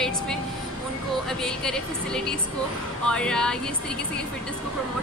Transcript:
Rates में उनको avail करें फैसिलिटीज़ को और ये इस तरीके से ये फ़िटनेस को प्रमोट।